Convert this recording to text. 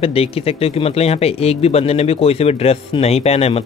पे देख ही सकते हो कि मतलब यहाँ पे एक भी बंदे ने भी कोई से भी ड्रेस नहीं पहना है।